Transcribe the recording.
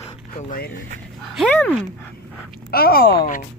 The later. Him! Oh!